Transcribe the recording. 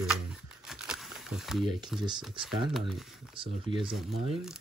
And hopefully I can just expand on it. So if you guys don't mind,